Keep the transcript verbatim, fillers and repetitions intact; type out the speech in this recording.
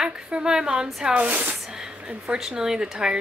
Back from my mom's house. Unfortunately, the tires